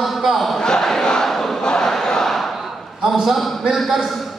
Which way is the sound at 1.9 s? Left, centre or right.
Centre.